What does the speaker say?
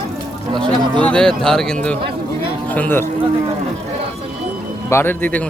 দর্শক, দুধের ধার কিন্তু সুন্দর, বাড়ির দিক দেখুন।